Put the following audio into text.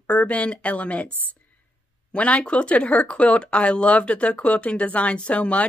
Urban Elements. When I quilted her quilt, I loved the quilting design so much.